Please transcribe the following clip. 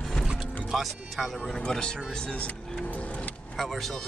And possibly Tyler, we're gonna go to services and have ourselves